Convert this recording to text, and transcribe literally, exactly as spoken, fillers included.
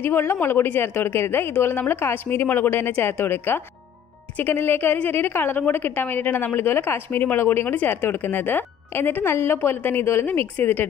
എരിവുള്ള മുളക് പൊടി ചേർത്ത് കൊടുക്കരുത്. ഇതുപോലെ നമ്മൾ കാശ്മീരി മുളക് പൊടി തന്നെ ചേർത്ത് കൊടുക്കുക. ചിക്കനിലേക്ക് ഒരു ചെറിയൊരു കളറും കൂടെ കിട്ടാൻ വേണ്ടിയിട്ടാണ് നമ്മൾ ഇതുപോലെ കാശ്മീരി മുളക് പൊടിയും കൂടി ചേർത്ത് കൊടുക്കുന്നത്. എന്നിട്ട് നല്ലപോലെ തന്നെ ഇതുപോലെ ഒന്ന് മിക്സ് ചെയ്തിട്ട്.